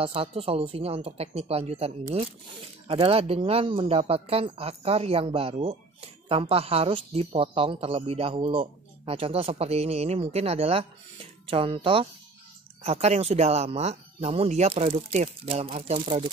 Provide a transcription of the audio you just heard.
Satu solusinya untuk teknik lanjutan ini adalah dengan mendapatkan akar yang baru tanpa harus dipotong terlebih dahulu. Nah, contoh seperti ini mungkin adalah contoh akar yang sudah lama namun dia produktif. Dalam artian